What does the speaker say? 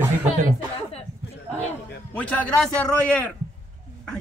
Sí, cuéntelo. Muchas gracias, Roger.